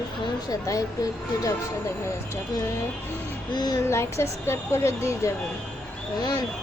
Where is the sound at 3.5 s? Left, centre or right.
Left.